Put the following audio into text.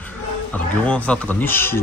あと餃子とか日清。